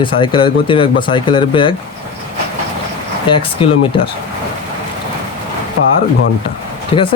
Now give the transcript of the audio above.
সাইকেলের গতিবেগ বা সাইকেলের বেগ x kilometre পার ঘন্টা, ঠিক আছে।